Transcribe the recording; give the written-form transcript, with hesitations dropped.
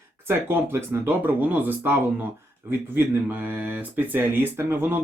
Це комплексне добриво, воно заставлено відповідними спеціалістами, воно